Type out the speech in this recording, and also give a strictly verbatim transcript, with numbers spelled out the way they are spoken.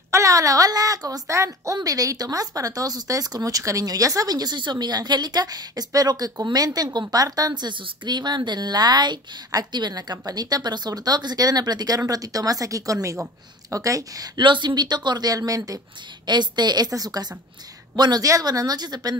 Hola, hola, hola, ¿cómo están? Un videito más para todos ustedes con mucho cariño. Ya saben, yo soy su amiga Angélica. Espero que comenten, compartan, se suscriban, den like, activen la campanita, pero sobre todo que se queden a platicar un ratito más aquí conmigo, ¿ok? Los invito cordialmente. Este, esta es su casa. Buenos días, buenas noches, depende.